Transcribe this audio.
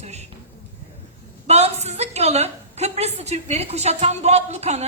Bağımsızlık yolu Kıbrıslı Türkleri kuşatan bu ablukanı.